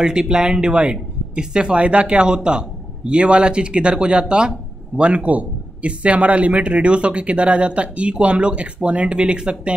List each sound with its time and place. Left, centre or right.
0.0 s speech: right